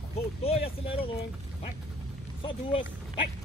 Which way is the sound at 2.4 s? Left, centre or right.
Centre.